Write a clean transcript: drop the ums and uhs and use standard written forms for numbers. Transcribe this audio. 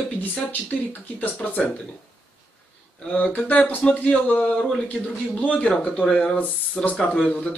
54 какие-то с процентами. Когда я посмотрел ролики других блогеров, которые раскатывают вот эту